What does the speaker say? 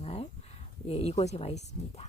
예, 이곳에 와 있습니다.